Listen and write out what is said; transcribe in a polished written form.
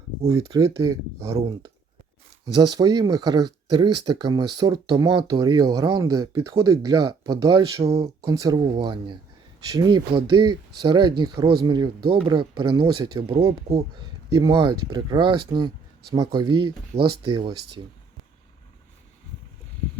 у відкритий ґрунт. За своїми характеристиками сорт томату Ріо Гранде підходить для подальшого консервування. Щільні плоди середніх розмірів добре переносять обробку і мають прекрасні смакові властивості.